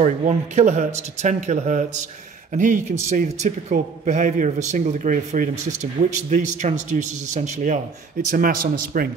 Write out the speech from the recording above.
1 kilohertz to 10 kilohertz. And here you can see the typical behavior of a single degree of freedom system, which these transducers essentially are. It's a mass on a spring.